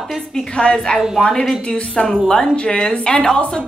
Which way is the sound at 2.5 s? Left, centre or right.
Left.